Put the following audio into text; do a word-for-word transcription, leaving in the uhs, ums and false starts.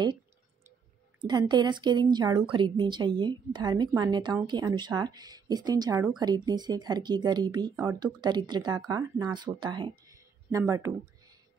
एक, धनतेरस के दिन झाड़ू खरीदनी चाहिए। धार्मिक मान्यताओं के अनुसार इस दिन झाड़ू खरीदने से घर की गरीबी और दुख दरिद्रता का नाश होता है। Number two.